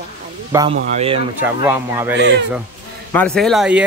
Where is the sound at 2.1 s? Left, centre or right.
Right.